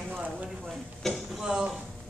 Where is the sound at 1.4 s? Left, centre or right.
Centre.